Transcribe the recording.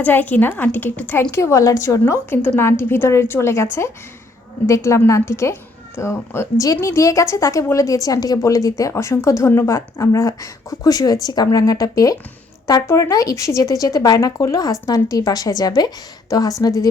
যায় কিনা আন্টিকে একটু thank you বলার জন্য, কিন্তু না, আন্টি ভিতরে চলে গেছে, দেখলাম না আন্টিকে। তো যিনি দিয়ে গেছে তাকে বলে দিয়েছি আন্টিকে বলে দিতে। অসংখ্য ধন্যবাদ, আমরা খুব খুশি হয়েছি কামরাঙ্গাটা পেয়ে। তারপরে না ইপসি যেতে যেতে বায়না করলো হাসনা আন্টির বাসায় যাবে। তো হাসনা দিদি।